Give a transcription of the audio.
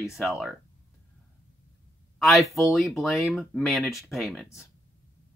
Seller. I fully blame managed payments.